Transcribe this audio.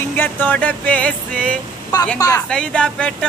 சிங்கத்தோட பேசு, எங்க சைதாப்பேட்டை.